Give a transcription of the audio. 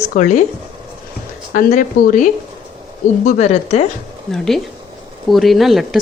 ಅಂದರೆ ಪೂರಿ ಉಬ್ಬು ಬರುತ್ತೆ. ನೋಡಿ, ಪೂರಿನ.